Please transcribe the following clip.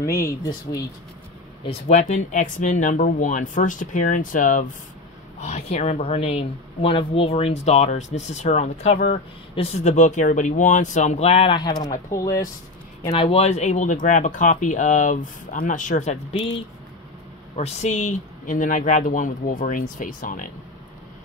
Me this week is Weapon X-Men number 1. First appearance of, oh, I can't remember her name, one of Wolverine's daughters. This is her on the cover. This is the book everybody wants, so I'm glad I have it on my pull list. And I was able to grab a copy of, I'm not sure if that's B or C, and then I grabbed the one with Wolverine's face on it.